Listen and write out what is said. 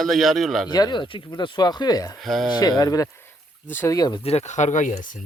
Yarıyorlar. Yarıyorlar çünkü burada su akıyor ya. He. Şey hani böyle dışarı gelmez. Direkt karga gelsin.